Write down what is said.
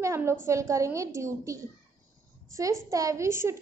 में हम लोग फिल करेंगे ड्यूटी। फिफ्थ है, we should